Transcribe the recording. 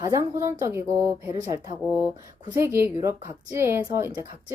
가장 호전적이고 배를 잘 타고 9세기에 유럽 각지에서 이제 각지.